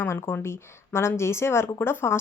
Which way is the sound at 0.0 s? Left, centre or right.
Left.